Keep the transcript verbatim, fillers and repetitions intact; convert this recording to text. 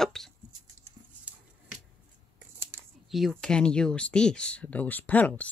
Oops. You can use these, those pearls.